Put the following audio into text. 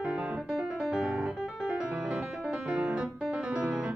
(no speech)